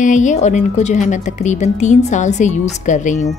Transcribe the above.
हैं ये, और इनको जो है मैं तकरीबन 3 साल से यूज़ कर रही हूँ।